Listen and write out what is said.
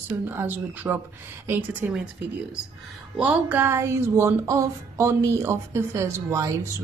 Soon as we drop entertainment videos. Well guys, one of Ooni of Ife's wives,